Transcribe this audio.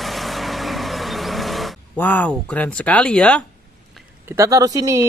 Wow, keren sekali ya. Kita taruh sini.